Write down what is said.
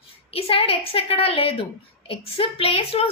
ఈ side X ఎక్కడా లేదు, ఎక్స్ ప్లేస్లో.